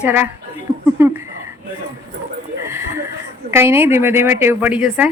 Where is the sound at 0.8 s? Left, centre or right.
Centre.